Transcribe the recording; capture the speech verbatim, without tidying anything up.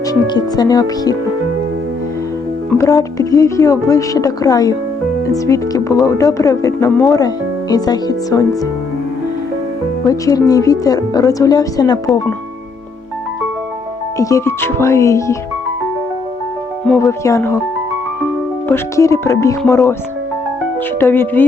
Дівчинки це необхідно. Брат підвів його ближче до краю, звідки було добре видно море і захід сонця. Вечірній вітер розгулявся наповну. Я відчуваю її, мовив Янгол. По шкірі пробіг мороз, чи то від.